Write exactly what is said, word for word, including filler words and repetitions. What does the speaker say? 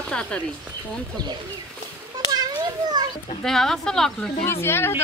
তাড়াতাড়ি ফোন থবো। দেখা যাচ্ছে লক লকি।